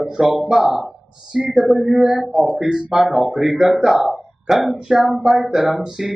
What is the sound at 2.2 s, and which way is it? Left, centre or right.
Speech, centre.